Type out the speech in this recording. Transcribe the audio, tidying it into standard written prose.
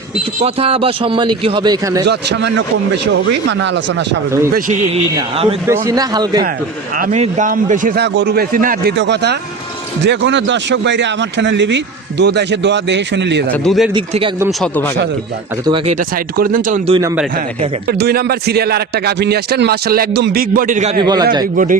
একটু কথা বা সম্মানী কি হবে এখানে? যত সামান্য কম বেশি হবে, মানে আলোচনা স্বাভাবিক, বেশি না। আমি খুব বেশি না, হালকা একটু। আমি দাম বেশি চা গরু বেশি না। আর দ্বিতীয় কথা, যে কোনো দর্শক বাইরে আমার ঠানে নিবি, দুধ এসে দোয়া দেহে শুনে নিয়ে যাবে। আচ্ছা, দুধের দিক থেকে একদম শতভাগ আর কি। শতভাগ। আচ্ছা, তোমাকে এটা সাইড করে দেন, চলুন 2 নাম্বার এটা দেখেন। হ্যাঁ, দেখেন। 2 নাম্বার সিরিয়াল আর একটা গাভী নিয়ে আসলেন, মাশাআল্লাহ একদম বিগ বডির গাভী বলা যায়। Big body.